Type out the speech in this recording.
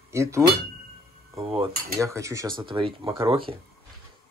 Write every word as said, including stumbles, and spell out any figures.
И тут, вот, я хочу сейчас отварить макарохи.